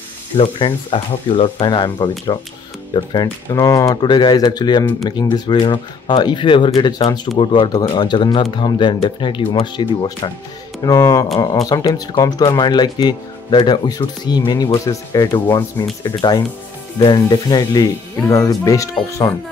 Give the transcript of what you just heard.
Hello friends, I hope you are fine. I am Pabitra, your friend. You know, today guys, actually I'm making this video. You know, if you ever get a chance to go to our Jagannath Dham, then definitely you must see the bus stand. You know, sometimes it comes to our mind like that we should see many buses at once, means at a time. Then definitely it is one of the best option.